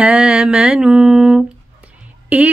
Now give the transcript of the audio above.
آمنوا.